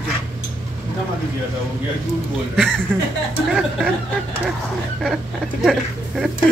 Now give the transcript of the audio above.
नमक ज्यादा हो गया, झूठ बोल रहा है।